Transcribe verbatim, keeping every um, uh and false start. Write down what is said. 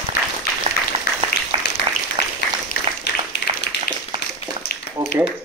Okay.